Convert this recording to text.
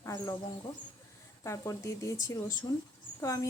আর লবঙ্গ। তারপর দিয়ে দিয়েছি রসুন। তো আমি